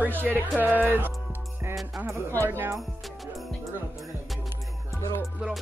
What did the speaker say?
Appreciate it, cuz. And I have a card now. Little.